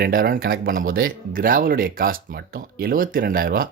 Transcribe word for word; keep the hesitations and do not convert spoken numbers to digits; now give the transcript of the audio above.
ரெண்டாயிரரூவான்னு கணக்கு பண்ணும்போது கிராவலுடைய காஸ்ட் மட்டும் எழுபத்தி ரெண்டாயிரரூவா.